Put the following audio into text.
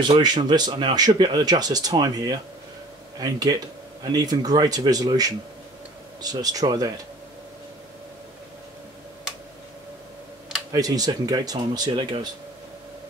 Resolution of this, and now I should be able to adjust this time here and get an even greater resolution. So let's try that. 18-second gate time, we'll see how that goes.